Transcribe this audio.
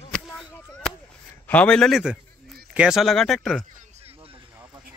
हाँ भाई ललित, कैसा लगा ट्रैक्टर?